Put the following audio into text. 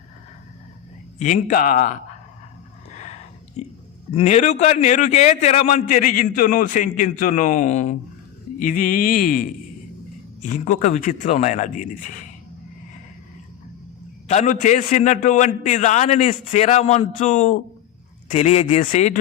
ఇంకా నెరుక నెరుకే తెరమని తెరిగించును శంకించును. ఇది ఇంకొక విచిత్రం నాయన దీనిది. తను చేసినటువంటి దానిని స్థిరమంచు తెలియజేసే.